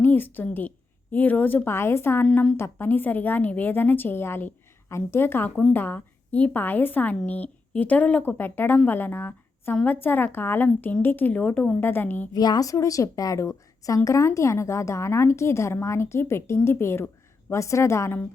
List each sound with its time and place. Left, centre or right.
0.0 s a woman's voice: left
1.7 s a woman's voice: left
2.3 s a woman's voice: centre
2.6 s a woman's voice: left
12.3 s a woman's voice: left
12.7 s a woman's voice: left